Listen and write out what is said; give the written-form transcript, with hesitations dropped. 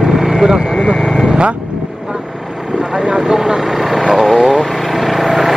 Kurang sana tuh. Hah? Makanya Agung lah. Oh.